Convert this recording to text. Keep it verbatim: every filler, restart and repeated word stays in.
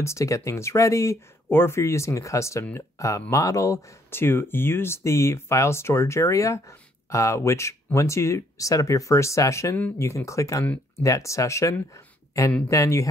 To get things ready, or if you're using a custom uh, model, to use the file storage area, uh, which once you set up your first session, you can click on that session, and then you